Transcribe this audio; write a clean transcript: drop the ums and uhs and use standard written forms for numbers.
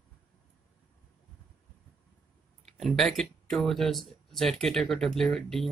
And back it to the ZKTeco WD